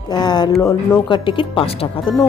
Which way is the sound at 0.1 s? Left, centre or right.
Centre.